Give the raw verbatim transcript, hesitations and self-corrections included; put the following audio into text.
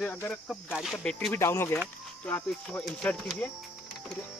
अगर आपका गाड़ी का बैटरी भी डाउन हो गया है तो आप इसको इंसर्ट कीजिए, फिर।